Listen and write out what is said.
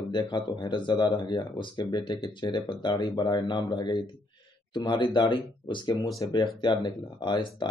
देखा तो हैरतज़दा रह गया। उसके बेटे के चेहरे पर दाढ़ी बराए नाम रह गई थी। तुम्हारी दाढ़ी? उसके मुंह से बेअख्तियार निकला। आहिस्ता।